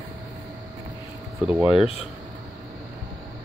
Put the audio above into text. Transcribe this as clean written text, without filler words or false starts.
For the wires.